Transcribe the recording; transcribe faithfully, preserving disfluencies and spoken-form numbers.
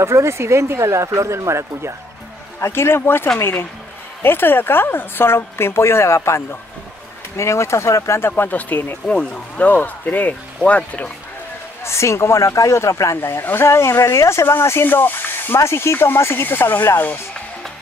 La flor es idéntica a la flor del maracuyá. Aquí les muestro, miren. Estos de acá son los pimpollos de Agapando. Miren esta sola planta, ¿cuántos tiene? Uno, dos, tres, cuatro, cinco. Bueno, acá hay otra planta. O sea, en realidad se van haciendo más hijitos, más hijitos a los lados.